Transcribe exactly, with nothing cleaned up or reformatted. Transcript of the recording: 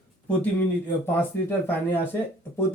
প্রতি মিনিট পাঁচ লিটার পানি আসে প্রতি।